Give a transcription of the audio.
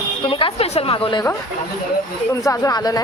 तुम्ही काय स्पेशल मागवलंय ग? तुमचं अजून आलं नाही.